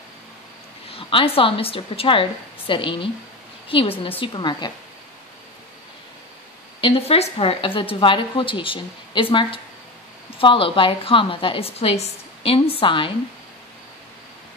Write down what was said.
I saw Mr. Pritchard, said Amy. He was in the supermarket. In the first part of the divided quotation is marked followed by a comma that is placed inside.